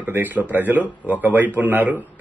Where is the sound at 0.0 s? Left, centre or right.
Right.